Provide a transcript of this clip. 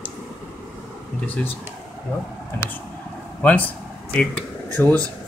This is your finished. Once it shows